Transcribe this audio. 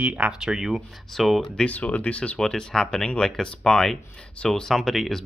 After you. So this is what is happening, like a spy. So somebody is